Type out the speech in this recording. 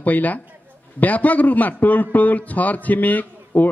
पहिला व्यापक रूपमा टोल टोल, छर छिमेक।